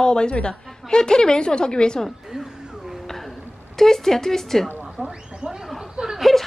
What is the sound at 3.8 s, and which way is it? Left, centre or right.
Speech, centre.